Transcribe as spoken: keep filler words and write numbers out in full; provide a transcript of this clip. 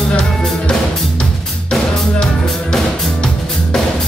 Loving, I'm loving.